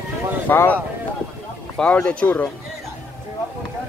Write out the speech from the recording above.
Foul de Churro.